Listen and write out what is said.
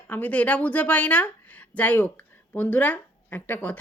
আমি তো এটা বুঝে পাই না। যাই হোক বন্ধুরা, একটা কথা।